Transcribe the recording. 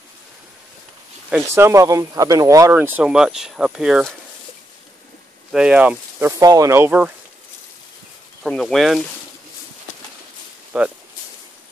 And some of them, I've been watering so much up here, they're falling over from the wind. But